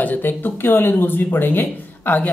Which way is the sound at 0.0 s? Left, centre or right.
Left.